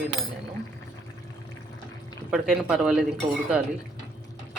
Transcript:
నేను ఇప్పటికైనా పర్వాలేదు, ఇంకా ఉడకాలి.